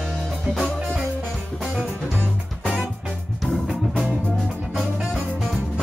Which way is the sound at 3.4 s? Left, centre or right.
Centre.